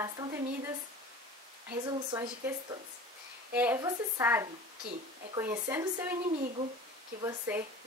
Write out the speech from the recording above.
As tão temidas resoluções de questões. Você sabe que é conhecendo o seu inimigo que você